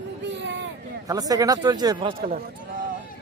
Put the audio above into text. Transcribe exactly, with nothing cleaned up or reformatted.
খেলা second half চলছে, first খেলা।